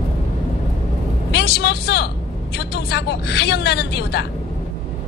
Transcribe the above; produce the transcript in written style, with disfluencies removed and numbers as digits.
맹심 없어. 교통사고 하역 나는 디오다.